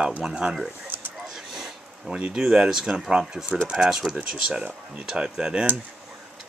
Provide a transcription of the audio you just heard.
100. And when you do that, it's going to prompt you for the password that you set up. And you type that in.